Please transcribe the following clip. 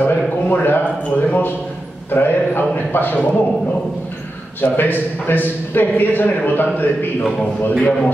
Ver cómo la podemos traer a un espacio común, ¿no? O sea, ustedes piensan en el votante de Pino, como podríamos